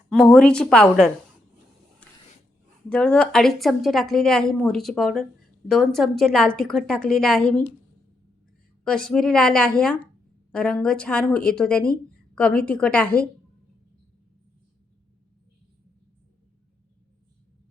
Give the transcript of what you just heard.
मोहरीची पावडर जवळजवळ 2.5 चमचे टाकलेले आहे मोहरीची पावडर. 2 चमचे लाल तिखट टाकलेलं आहे मी. काश्मीरी लाल आहे हा, रंग छान येतो त्यांनी, कमी तिखट आहे.